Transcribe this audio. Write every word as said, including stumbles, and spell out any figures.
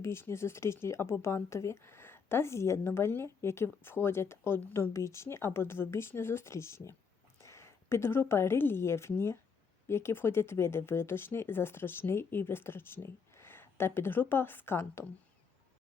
Бічні зустрічні або бантові, та з'єднувальні, в які входять однобічні або двобічні зустрічні. Підгрупа рельєфні, в які входять види виточний, застрочний і вистрочний, та підгрупа з кантом.